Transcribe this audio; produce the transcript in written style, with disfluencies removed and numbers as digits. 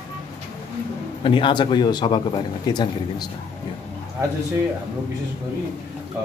अनि आजको यो सभाको बारेमा के जानकारी दिनुहोस् न। यो आज चाहिँ हाम्रो विशेष गरी।